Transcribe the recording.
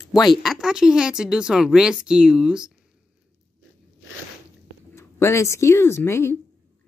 Wait, I thought you had to do some rescues. Well, excuse me.